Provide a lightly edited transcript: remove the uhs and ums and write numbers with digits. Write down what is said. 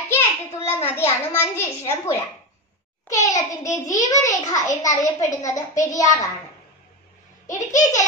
തെക്കേ അറ്റത്തുള്ള നദിയാണ് മഞ്ചേശ്വരം പുഴ. കേരളത്തിന്റെ ജീവരേഖ എന്നറിയപ്പെടുന്നത് പെരിയാറാണ്. ഇടുക്കി.